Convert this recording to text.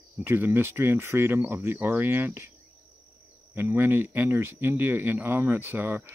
into the mystery and freedom of the Orient. And when he enters India in Amritsar,